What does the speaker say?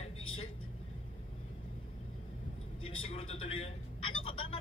Bisit. Hindi na siguro tutuloy yan. Ano ka ba?